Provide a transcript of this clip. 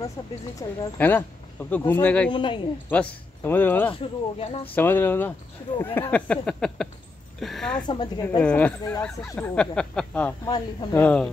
थोड़ा सा बिजी चल रहा है ना, अब तो घूमने का घूमना ही है बस, समझ रहे हो ना? शुरू हो गया ना, समझ रहे हो ना, शुरू हो गया ना आज से। हाँ समझ गए भाई, समझ गए, आज से शुरू हो गया। हाँ। मान ली हमने। हाँ।